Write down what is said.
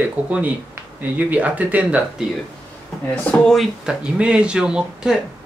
ここに指当ててんだっていう、そういったイメージを持って。